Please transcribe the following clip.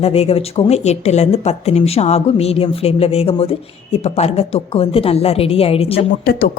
வேக வச்சுக்கோங்க. 8லேருந்து 10 நிமிஷம் ஆகும் மீடியம் ஃப்ளேமில் வேகும் போது. இப்போ பாருங்கள், தொக்கு வந்து நல்லா ரெடி ஆகிடுச்சு. இந்த முட்டை தொக்கு.